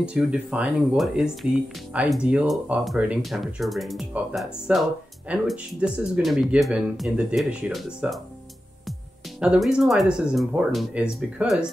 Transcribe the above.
Into defining what is the ideal operating temperature range of that cell, and which this is going to be given in the datasheet of the cell. Now, the reason why this is important is because